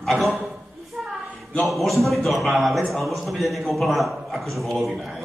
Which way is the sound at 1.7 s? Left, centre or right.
Centre.